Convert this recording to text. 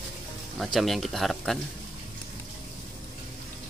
Macam yang kita harapkan.